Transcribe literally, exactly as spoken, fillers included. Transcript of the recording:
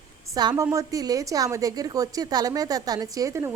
సాంబమూర్తి లేచి ఆమె దగ్గరికి వచ్చి తల మీద తన చేతిని.